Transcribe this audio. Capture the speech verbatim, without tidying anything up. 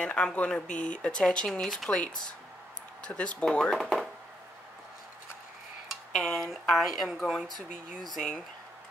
And I'm going to be attaching these plates to this board, and I am going to be using